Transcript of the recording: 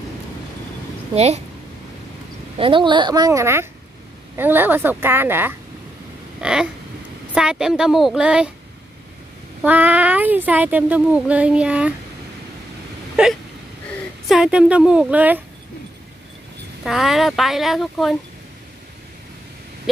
ไง ยังต้องเลอะมั่งอะนะ ต้องเลอะประสบการณ์เหรอ อะ ทรายเต็มจมูกเลย ว้ายทรายเต็มจมูกเลยเมีย ทรายเต็มจมูกเลย ตายแล้วไปแล้วทุกคน